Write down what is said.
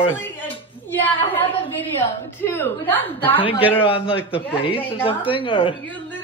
Yeah, I have a video too. But not that Couldn't get her on like the face or something, or you.